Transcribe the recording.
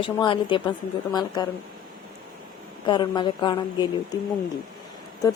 कशामुळे आली ते पण सांगते तुम्हाला, कारण कारण माझ्या कानात गेली होती मुंगी. तर.